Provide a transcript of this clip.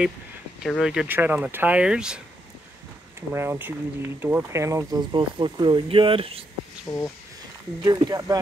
Got really good tread on the tires. Come around to the door panels, those both look really good. Just a little dirt got back.